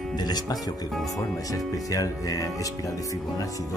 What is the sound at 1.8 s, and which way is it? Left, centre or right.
Speech, left.